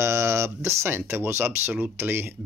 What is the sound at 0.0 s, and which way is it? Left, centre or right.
Speech, right.